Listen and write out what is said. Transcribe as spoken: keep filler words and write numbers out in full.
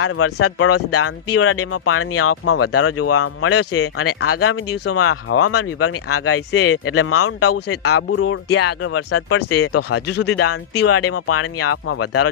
વરસાદ પડવાથી દાંતીવાડા ડેમમાં પાણીની આવકમાં વધારો જોવા મળ્યો છે અને આગામી દિવસોમાં હવામાન વિભાગની આગાહી છે એટલે માઉન્ટ આબુ સહિત આબુ રોડ ત્યાં આગળ વરસાદ પડશે. તો હજુ સુધી દાંતીવાડા ડેમમાં પાણીની આવકમાં વધારો.